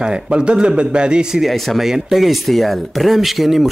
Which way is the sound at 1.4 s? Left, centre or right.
Centre.